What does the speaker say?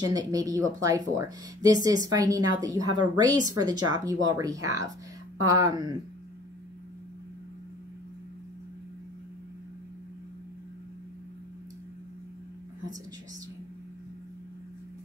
That maybe you applied for. This is finding out that you have a raise for the job you already have. That's interesting.